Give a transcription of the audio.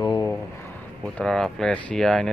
Tuh, Putra Rafflesia ini